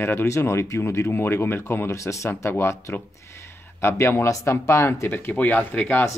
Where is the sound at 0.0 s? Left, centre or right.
Left.